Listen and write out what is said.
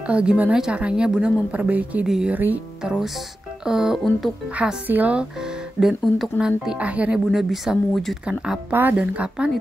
Gimana caranya Bunda memperbaiki diri, terus untuk hasil dan untuk nanti akhirnya Bunda bisa mewujudkan apa dan kapan.